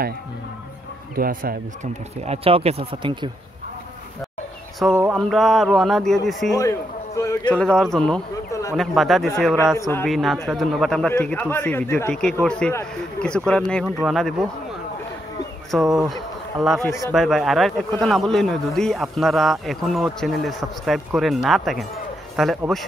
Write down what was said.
দোয়া চায়, বুঝতাম পারছি। আচ্ছা, ওকে চাচা, thank you. So আমরা রওনা দিয়ে দিছি চলে যাওয়ার জন্য। অনেক বাধা দিছে ওরা ছবি না তোলার জন্য, বাট আমরা ঠিকই তুলছি, ভিডিও ঠিকই করছি, কিছু করার নেই, এখন রওনা দিব। সো আল্লাহ হাফিজ, বাই বাই। আর এক কথা না বললেই নয়, যদি আপনারা এখনও চ্যানেলে সাবস্ক্রাইব করে না থাকেন তাহলে অবশ্যই।